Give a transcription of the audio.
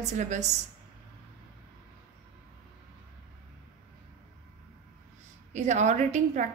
Syllabus. இது auditing.